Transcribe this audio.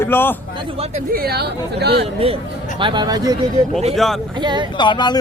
10 โล ก็ถือว่าเต็มที่แล้วสุดยอด ไปไปไปยืดยืดยืด โอ้สุดยอด ตอนมาลืม